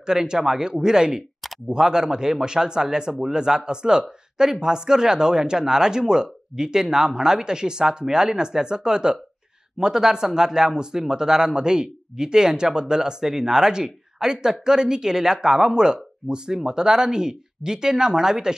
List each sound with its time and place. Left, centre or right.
0.0 s speech: right